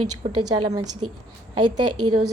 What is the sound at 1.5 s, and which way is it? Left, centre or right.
Speech, right.